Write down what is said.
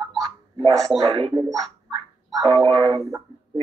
Massimo Lubin.